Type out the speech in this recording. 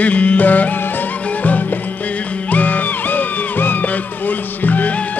لله لله ما تقولش.